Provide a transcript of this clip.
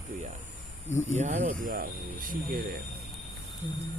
တွေ့ရတယ်ဒီကတော့သူကဟိုရှိခဲ့တဲ့။